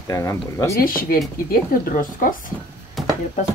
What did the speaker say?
Ten ant bulvės. Ir išvirt, įdėti druskos. Ir paskui.